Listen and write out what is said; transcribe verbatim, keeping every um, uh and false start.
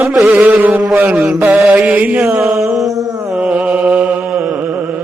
പേറും വണ്ടായി ഞാൻ.